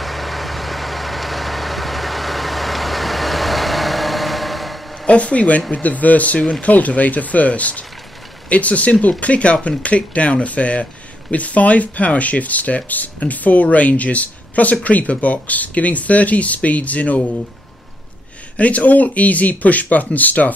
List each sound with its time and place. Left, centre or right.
0.0 s vehicle: centre
5.0 s speech: left
18.6 s speech: left